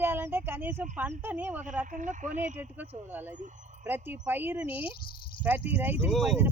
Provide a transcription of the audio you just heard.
చేయాలంటే కనీసం పంటని ఒక రకంగా కొనేటట్టుగా చూడాలి. అది ప్రతి పైరుని ప్రతి రైతుకు పండిన.